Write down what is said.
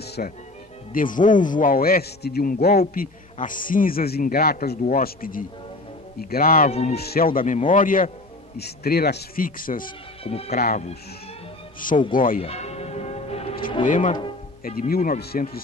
Devolvo a oeste de um golpe as cinzas ingratas do hóspede e gravo no céu da memória estrelas fixas como cravos. Sou Goya. Este poema é de 1900.